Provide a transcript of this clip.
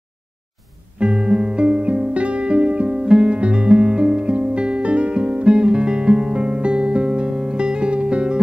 (no speech)